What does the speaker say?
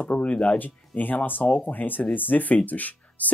Probabilidade em relação à ocorrência desses efeitos.